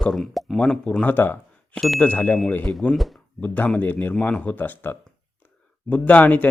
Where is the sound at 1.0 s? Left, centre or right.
Left.